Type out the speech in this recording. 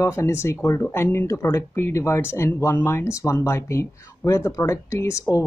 Of n is equal to n into product p divides n 1 minus 1 by p, where the product is O.